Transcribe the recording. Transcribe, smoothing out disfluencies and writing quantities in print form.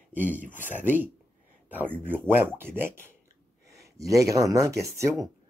Et vous savez, dans l'Ubu-Roi au Québec, il est grandement question.